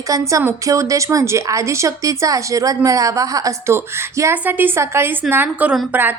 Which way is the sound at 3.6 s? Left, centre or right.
Right.